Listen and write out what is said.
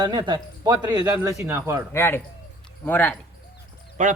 ને થાય, 35,000 લસી નાખો હેડો. રેડી મોરારી. પણ.